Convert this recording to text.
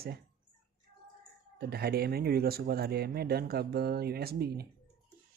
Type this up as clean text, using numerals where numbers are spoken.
Ya. Ada HDMI-nya juga support HDMI dan kabel USB ini.